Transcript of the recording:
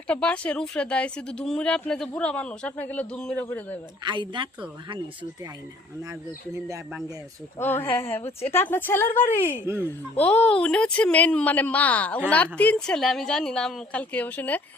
একটা বাঁশের উপরে দেয় শুধু ধুমুরে, আপনি যে বুড়া মানুষ, আপনি গেলে ধুমুরে পড়ে যাবেন। আইনা তো হানি সুতে আইনা না হিন্দা বাঙ্গে সুত। ও হ্যাঁ হ্যাঁ বুঝছি, এটা আপনার ছেলের বাড়ি। ও উনি হচ্ছে মেন মানে মা, ওনার তিন ছেলে, আমি জানি নাম কালকে শুনে।